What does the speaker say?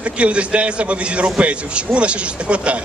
Таки відрізняється ми від європейців? Чому нас ще щось не вистачає?